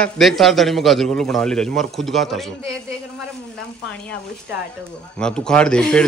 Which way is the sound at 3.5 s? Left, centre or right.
Centre.